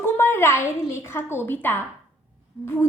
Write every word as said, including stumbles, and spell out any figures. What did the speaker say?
কুমার রায়ের লেখা কবিতা।